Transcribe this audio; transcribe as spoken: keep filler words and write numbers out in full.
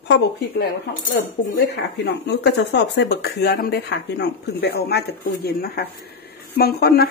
พอบักพริกแล้วเราเริ่มปรุงเลยค่ะพี่น้องนุชก็จะสอบใส่บักเขือนำได้ค่ะพี่น้องเพิ่งไปเอามาจากตู้เย็นนะคะ บางคนนะ